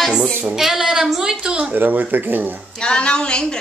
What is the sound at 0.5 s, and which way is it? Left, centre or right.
A woman's voice, centre.